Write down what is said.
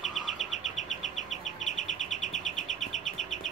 (no speech)